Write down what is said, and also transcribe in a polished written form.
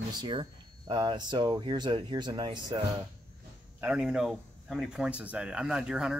This year. So here's a nice, I don't even know how many points is that. I'm not a deer hunter.